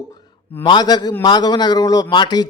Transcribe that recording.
మాధవనగరంలో మాట.